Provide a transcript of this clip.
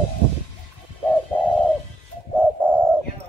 (no speech)